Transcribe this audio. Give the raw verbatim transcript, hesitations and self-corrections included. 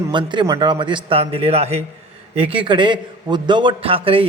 मंत्रिमंडळामध्ये स्थान दिलेलं आहे. एकीकडे उद्धव ठाकरे.